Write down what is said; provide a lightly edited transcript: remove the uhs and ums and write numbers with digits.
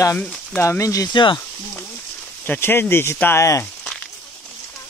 Là mình chỉ chưa? Chả chết đi chỉ ta.